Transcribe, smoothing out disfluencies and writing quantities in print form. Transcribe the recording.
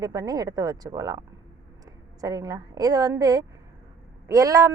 பண்ணி எடுத்து வச்சுக்கலாம். சரிங்களா? இது வந்து எல்லாமே.